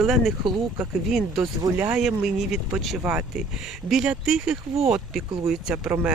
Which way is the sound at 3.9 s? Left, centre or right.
Centre.